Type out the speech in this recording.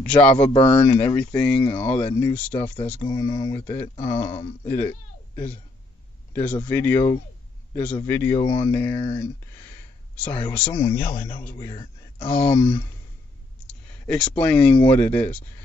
Java Burn and everything, all that new stuff that's going on with it. There's a video on there, and sorry, was someone yelling? That was weird. Explaining what it is.